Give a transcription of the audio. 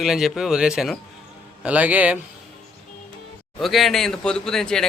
అని చెప్పి వదిలేశాను. అలాగే ఓకే అండి, ఇంత పొదుపు చేయడం.